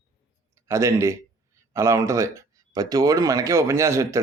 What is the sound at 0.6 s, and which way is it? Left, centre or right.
A man's voice, centre.